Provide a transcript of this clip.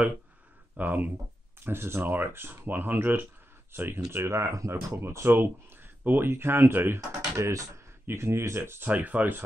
This is an RX100, so you can do that, no problem at all. But what you can do is you can use it to take photos.